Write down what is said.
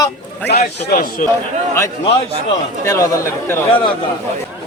400, 900, 13,000 লেখো, 13,000। 13,000।